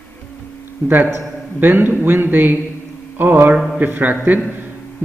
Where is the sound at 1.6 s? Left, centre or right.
Right.